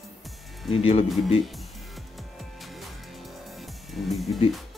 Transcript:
Ini dia lebih gede. Lebih gede.